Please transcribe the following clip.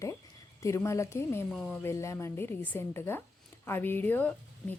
తిరుమలకి మేము వెళ్ళామండి రీసెంట్గా. ఆ వీడియో మీకు.